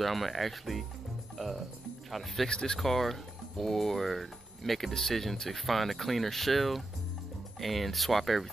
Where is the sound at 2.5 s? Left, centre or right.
Centre.